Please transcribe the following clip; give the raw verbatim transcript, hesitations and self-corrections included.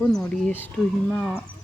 ನೋಡಿ ಎಷ್ಟು ಹಿಮ.